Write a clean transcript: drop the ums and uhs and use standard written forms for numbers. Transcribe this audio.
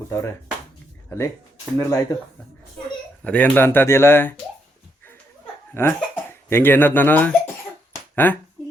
ಕೂತವ್ರೆ ಅಲ್ಲಿ, ಸುಮ್ಮನಿರಲ್ಲ, ಆಯಿತು. ಅದೇನ್ಲ ಅಂತ ಅದೆಯಲ್ಲ? ಹಾಂ, ಹೆಂಗೆ ಅನ್ನೋದು ನಾನು? ಹಾಂ.